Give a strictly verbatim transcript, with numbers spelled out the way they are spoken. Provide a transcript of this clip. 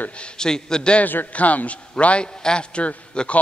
See, the desert comes right after the call.